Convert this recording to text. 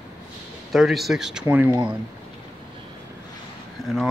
3621. And all